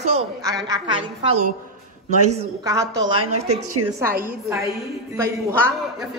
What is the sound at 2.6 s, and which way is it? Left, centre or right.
Speech, centre.